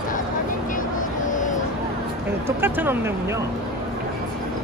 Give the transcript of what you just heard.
똑같은 엄내군요.